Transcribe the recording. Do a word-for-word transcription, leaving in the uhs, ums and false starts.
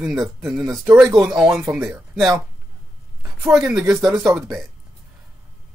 Then the, and then the story goes on from there. Now, before I get into the good stuff, let's start with the bad.